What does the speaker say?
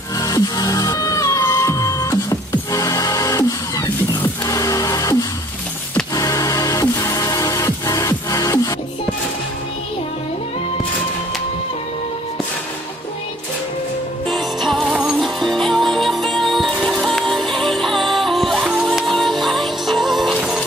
This town, and when you're feeling like you're burning out, I will remind you.